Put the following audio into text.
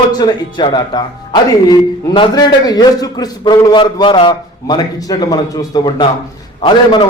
విమోచన ఇచ్చాడట. అది నజరేయుడగు యేసుక్రీస్తు ప్రభుల వారి ద్వారా మనకిచ్చినట్లు మనం చూస్తూ ఉన్నాం. అదే మనం.